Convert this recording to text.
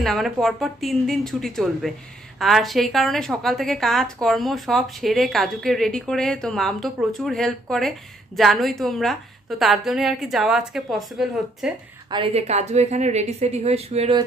না মানে পরপর 3 দিন ছুটি চলবে। আর সেই কারণে সকাল থেকে কাজ কর্ম সব সেরে কাজুকে রেডি করে, তো মাম তো প্রচুর হেল্প করে জানোই তোমরা, তো তার জন্যই আর কি যাওয়া আজকে পসিবল হচ্ছে। আর এই যে কাজু এখানে রেডি সেডি হয়ে শুয়ে রয়েছে।